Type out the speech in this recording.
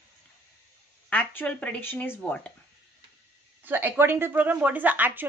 Actual prediction is what? So according to the program, what is the actual